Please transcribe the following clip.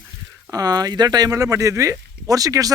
ಇದೇ ಟೈಮಲ್ಲೇ ಮಾಡಿದ್ವಿ. ವರ್ಷಕ್ಕೆ ಎಷ್ಟು.